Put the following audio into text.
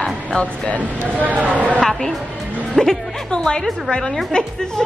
That looks good. Happy? The light is right on your face.